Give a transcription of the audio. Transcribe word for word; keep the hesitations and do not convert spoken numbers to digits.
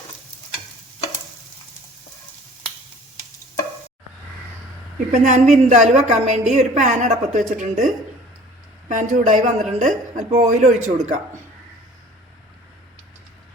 ഇപ്പം ഞാൻ വിന്താലു വെക്കാൻ വേണ്ടി ഒരു പാൻ അടപ്പത്ത് വെച്ചിട്ടുണ്ട്. പാൻ ചൂടായി വന്നിട്ടുണ്ട്. അല്പം ഓയിൽ ഒഴിച്ചു കൊടുക്കാം.